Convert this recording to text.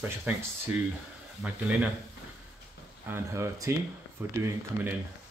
Special thanks to Magdalena and her team for coming in.